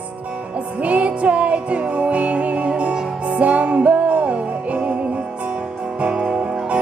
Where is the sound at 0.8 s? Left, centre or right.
Right.